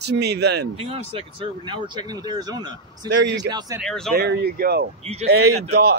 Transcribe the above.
To me then. Hang on a second, sir. Now we're checking in with Arizona. Since you just now said Arizona. There you go. You just said that.